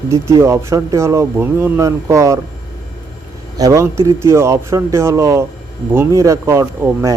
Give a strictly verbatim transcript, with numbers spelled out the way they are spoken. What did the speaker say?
দ্বিতীয় অপশনটি হলো ভূমি উন্নয়ন কর এবং তৃতীয় অপশনটি হলো ভূমি রেকর্ড ও ম্যাপ।